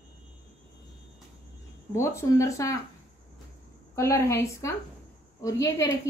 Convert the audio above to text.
बहुत सुंदर सा कलर है इसका। और ये दे रखी।